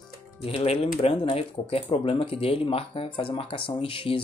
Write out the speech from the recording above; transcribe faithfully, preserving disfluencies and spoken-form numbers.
E lembrando, né, qualquer problema que dê, ele marca, faz a marcação em X.